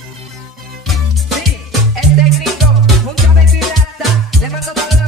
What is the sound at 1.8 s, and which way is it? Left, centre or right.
Music, right.